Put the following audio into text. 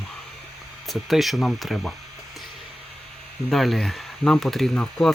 Це те, що нам треба. Далі нам потрібна вкладка.